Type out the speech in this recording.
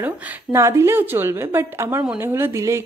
না দিলেও চলবে, বাট আমার মনে হলো দিলে।